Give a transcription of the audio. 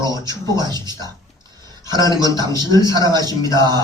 축복하십시다. 하나님은 당신을 사랑하십니다.